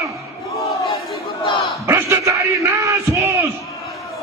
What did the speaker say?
भ्रष्टाचारी नाश होस्।